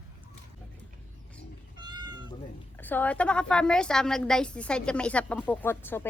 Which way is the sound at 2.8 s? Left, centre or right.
Centre.